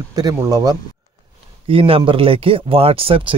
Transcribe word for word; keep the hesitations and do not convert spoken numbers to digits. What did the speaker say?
താല്പര്യമുള്ളവർ ഈ നമ്പറിലേക്ക് വാട്സാപ്പ്.